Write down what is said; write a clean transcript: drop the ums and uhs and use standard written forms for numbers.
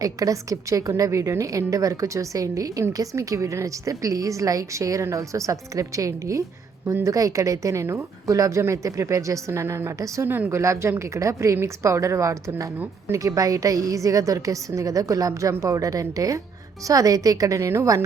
ఎక్కడ స్కిప్ చేయకుండా వీడియోని ఎండ్ వరకు చూసేయండి. ఇన్ కేస్ మీకు ఈ వీడియో నచ్చితే please like, share and also subscribe చేయండి. ముందుగా ఇక్కడైతే నేను గులాబ్ జామ్ అయితే ప్రిపేర్ చేస్తున్నాను అనమాట. సో నేను గులాబ్ జామ్కి ఇక్కడ ప్రీమిక్స్ పౌడర్ వాడుతున్నాను. మనకి బయట ఈజీగా దొరికేస్తుంది కదా గులాబ్ జామ్ పౌడర్ అంటే. సో అదైతే ఇక్కడ నేను 1